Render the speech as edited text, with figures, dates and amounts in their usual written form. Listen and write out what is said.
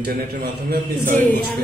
ইন্টারনেটের মাধ্যমে আপনি স্যারের খোঁজ।